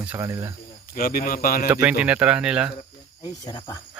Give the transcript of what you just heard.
Sa kanila. Grabe mga pangalan Ito po yung tinatirahan nila. Ay, sarap ah.